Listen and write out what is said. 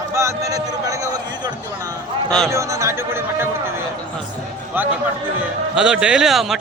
ಹಬ್ಬ ಆದ್ಮೇಲೆ ತಿರು ಬೆಳಗ್ಗೆ ಹೋಗಿ ಈಜು ಹೊಡ್ತೀವಣ್ಣ. ಡೈಲಿ ಒಂದೊಂದು ನಾಟಿ ಕೋಳಿ ಮೊಟ್ಟೆ ಕೊಡ್ತೀವಿ, ವಾಕಿಂಗ್ ಮಾಡ್ತೀವಿ. ಅದು ಡೈಲಿ.